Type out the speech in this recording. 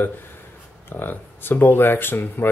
Some bolt action